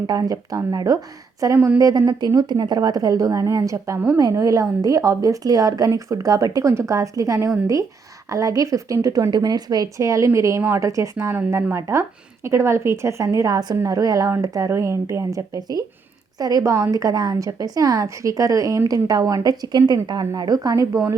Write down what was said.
అని చెప్తా ఉన్నాడు. సరే ముందు ఏదన్నా తిను, తిన్న తర్వాత వెళ్దు కానీ అని చెప్పాము. మెనూ ఇలా ఉంది. Obviously organic food కాబట్టి కొంచెం కాస్ట్లీగానే ఉంది. అలాగే 15 to 20 minutes wait చేయాలి మీరు ఏం ఆర్డర్ చేసినా అని ఉందన్నమాట. ఇక్కడ వాళ్ళ ఫీచర్స్ అన్నీ రాసున్నారు, ఎలా వండుతారు ఏంటి అని చెప్పేసి. సరే బాగుంది కదా అని చెప్పేసి శ్రీకర్ ఏం తింటావు అంటే చికెన్ తింటా అన్నాడు. కానీ బోన్.